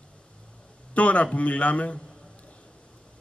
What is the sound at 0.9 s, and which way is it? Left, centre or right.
A man's voice, left.